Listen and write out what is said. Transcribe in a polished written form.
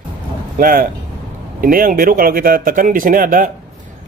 Nah, ini yang biru kalau kita tekan di sini ada.